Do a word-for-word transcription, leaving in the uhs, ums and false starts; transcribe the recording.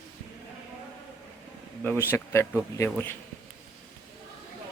बघू शकता tube level.